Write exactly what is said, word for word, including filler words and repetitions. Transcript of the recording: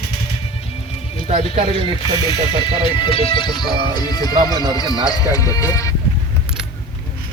ಇಂಥ ಅಧಿಕಾರಿಗಳನ್ನ ಇಟ್ಕೊಂಡು, ಇಂಥ ಸರ್ಕಾರ ಇಟ್ಕೊಂಡಿರ್ತಕ್ಕಂಥ ಈ ಸಿದ್ದರಾಮಯ್ಯನವ್ರಿಗೆ ನಾಚಿಕೆ ಆಗಬೇಕು.